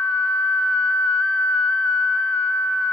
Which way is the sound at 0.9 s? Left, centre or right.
Left.